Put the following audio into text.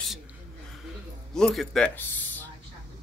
Look at this.